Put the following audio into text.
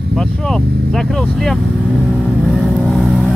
Пошел, закрыл шлем.